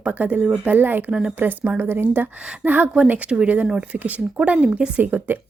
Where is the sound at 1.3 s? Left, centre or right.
Right.